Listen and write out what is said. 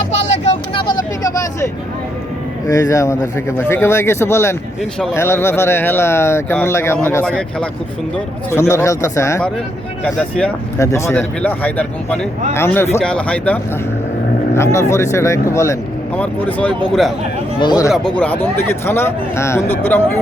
এই যে আমাদের ফিকে ভাই, ফিকে ভাই কিছু বলেন ইনশাল্লাহ। খেলার ব্যাপারে, খেলা কেমন লাগে আপনার কাছে? লাগে, খেলা খুব সুন্দর। সুন্দর খেলতেছে, হ্যাঁ? কাদাসিয়া। কাদাসিয়া। আমাদের ভিলা হায়দার কোম্পানি। হায়দার। আপনার পরিচয়টা একটু বলেন। আমার পরিচয় বগুড়া। বগুড়া। বগুড়া, আদমদিঘি থানা, হ্যাঁ। কুন্দগ্রাম।